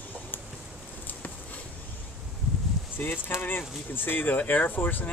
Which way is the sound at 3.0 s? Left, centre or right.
Left.